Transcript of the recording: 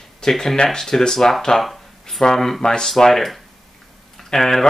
to connect to this laptop from my slider. And I've